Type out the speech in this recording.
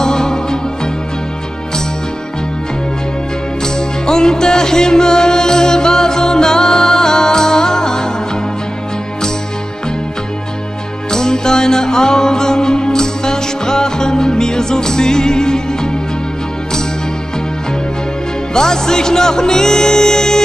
Und der Himmel war so nah. Und deine Augen versprachen mir so viel, was ich noch nie.